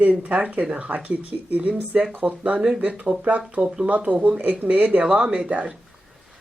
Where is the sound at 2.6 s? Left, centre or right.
Centre.